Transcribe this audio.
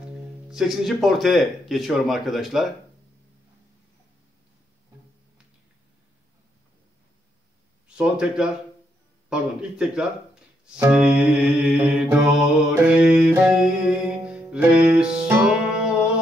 8. Porteye geçiyorum arkadaşlar. Son tekrar, pardon ilk tekrar. Si, do, re, mi, re, sol.